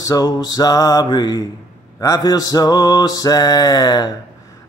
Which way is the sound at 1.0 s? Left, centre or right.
Left.